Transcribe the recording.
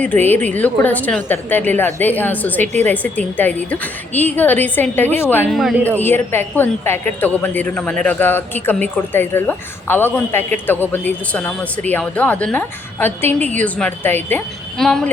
Rare. ಇಲ್ಲೂ ಕೂಡ ಅಷ್ಟೇ, ನಾವು ತರ್ತಾ ಇರಲಿಲ್ಲ. ಅದೇ ಸೊಸೈಟಿ ರೈಸೇ ತಿಂತಾ ಇದ್ದಿದ್ದು. ಈಗ ರೀಸೆಂಟಾಗಿ 1 ಇಯರ್ ಬ್ಯಾಕು ಒಂದು ಪ್ಯಾಕೆಟ್ ತೊಗೊಬಂದಿದ್ರು ನಮ್ಮ ಮನೆಯವ್ರಾಗ. ಅಕ್ಕಿ ಕಮ್ಮಿ ಕೊಡ್ತಾ ಇದ್ರಲ್ವ, ಆವಾಗ ಒಂದು ಪ್ಯಾಕೆಟ್ ತೊಗೊಬಂದಿದ್ರು ಸೋನಾ ಮಸೂರಿ ಯಾವುದೋ. ಅದನ್ನು ತಿಂಡಿಗೆ ಯೂಸ್ ಮಾಡ್ತಾ ಇದ್ದೆ ಮಾಮೂಲಿ.